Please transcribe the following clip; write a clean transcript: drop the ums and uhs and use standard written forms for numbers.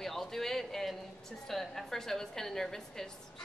We all do it, and just at first I was kind of nervous because